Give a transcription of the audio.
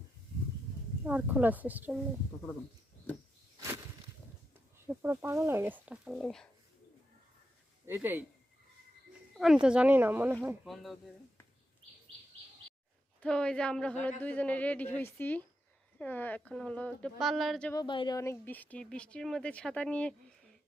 আর খোলার সিস্টেম নেই। সে পুরো পাগল হয়ে গেছে টাকার লেগে। এটাই। আমি তো জানি না মনে হয়। তো ওই যে আমরা হলো দুইজনে রেডি হয়েছি, এখন হলো একটু পার্লার যাবো। বাইরে অনেক বৃষ্টি, বৃষ্টির মধ্যে ছাতা নিয়ে।